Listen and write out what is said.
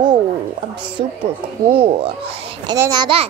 I'm super cool. And then now done.